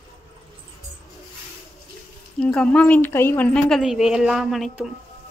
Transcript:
எங்கள் அம்மாவின் கை வண்ணங்கள் இவையெல்லாம் அனைத்தும்.